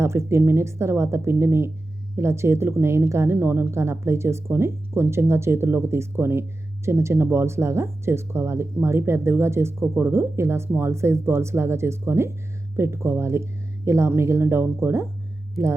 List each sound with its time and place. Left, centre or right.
0.0 s speech: right